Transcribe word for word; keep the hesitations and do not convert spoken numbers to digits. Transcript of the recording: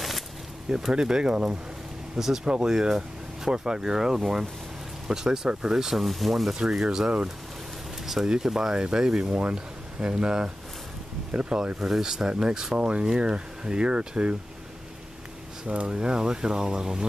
Get pretty big on them. This is probably a four or five year old one, which they start producing one to three years old. So you could buy a baby one, and uh, it'll probably produce that next following year, a year or two. So yeah, look at all of them.